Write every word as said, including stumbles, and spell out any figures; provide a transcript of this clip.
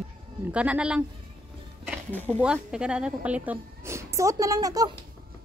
Kana na lang. Hubo ah, kay kana na ko paliton. Suot na lang na ko.